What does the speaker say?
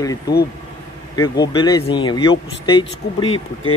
Aquele tubo pegou belezinha. E eu custei descobrir, porque